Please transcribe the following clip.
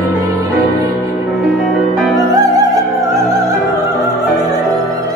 (no speech)